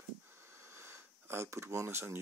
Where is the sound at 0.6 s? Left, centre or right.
Right.